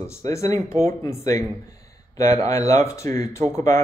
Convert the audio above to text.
There's an important thing that I love to talk about.